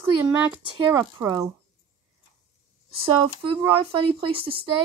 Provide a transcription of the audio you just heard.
A Mac Terra Pro. So, Fubarr, funny place to stay.